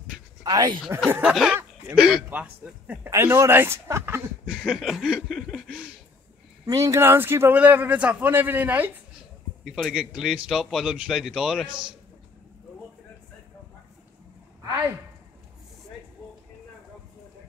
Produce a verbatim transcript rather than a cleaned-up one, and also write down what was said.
Aye. You bastard. I know, right? Me and groundskeeper will have a bit of fun every night. You probably get glazed up by Lunch Lady Doris. Aye.